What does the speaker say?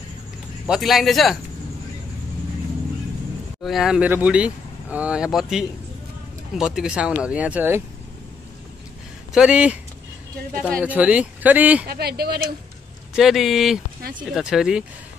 बत्ती लाइँदैछ। यहाँ मेरो बुढी, यहाँ बत्तीको सामानहरू यहाँ छ है। छोरी, यता मेरो छोरी, छोरी, छोरी, यता छोरी।